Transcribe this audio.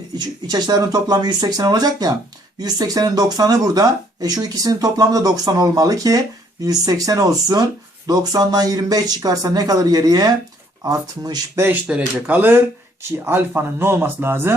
İç açıların toplamı 180 olacak ya. 180'in 90'ı burada. Şu ikisinin toplamı da 90 olmalı ki 180 olsun. 90'dan 25 çıkarsa ne kalır geriye? 65 derece kalır. Ki alfanın ne olması lazım?